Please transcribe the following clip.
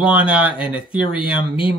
Solana and Ethereum meme